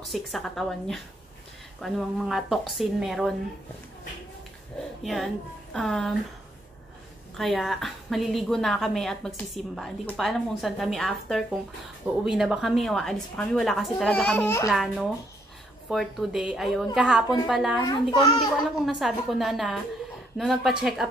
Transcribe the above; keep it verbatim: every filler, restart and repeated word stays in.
Toxic sa katawan niya. Kung ano ang mga toxin meron. Yan. Um, kaya, maliligo na kami at magsisimba. Hindi ko pa alam kung saan kami after, kung uuwi na ba kami o aalis pa kami. Wala kasi talaga kaming plano for today. Ayun. Kahapon pala, hindi ko, hindi ko alam kung nasabi ko na na no, nagpa-check up.